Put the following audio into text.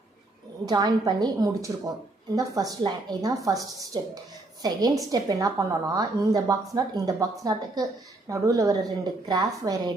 Join பண்ணி முடிச்சிருக்கோம். இந்த ஃபஸ்ட் லைன், இதுதான் first step. Second step என்ன பண்ணோன்னா, இந்த பாக்ஸ் not, இந்த பாக்ஸ் நாட்டுக்கு நடுவில் வர ரெண்டு கிராஸ் வயரை.